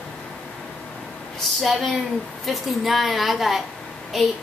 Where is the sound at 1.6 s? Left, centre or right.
Centre.